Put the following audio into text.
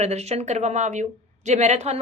પ્રદર્શન કરવામાં આવ્યું, જે મેરેથોનમાં.